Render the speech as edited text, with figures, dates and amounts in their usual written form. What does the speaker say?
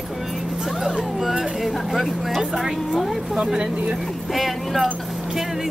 We took an Uber in Brooklyn. I'm sorry, bumping into you. And you know, Kennedy.